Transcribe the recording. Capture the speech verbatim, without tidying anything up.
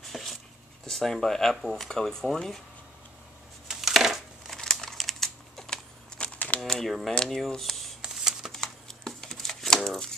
Designed by Apple of California. And your manuals, your